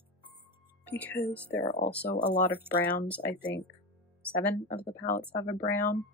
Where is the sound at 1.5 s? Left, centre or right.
Left.